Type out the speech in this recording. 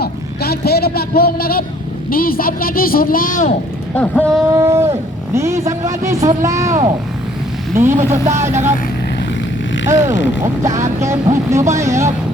การเทน้ำหนักลงนะครับนี่สำคัญที่สุดแล้ว โอ้โห นี่สำคัญที่สุดแล้ว หนีไปจนได้นะครับ เออ ผมจะอ่านเกมผิดหรือไม่ครับ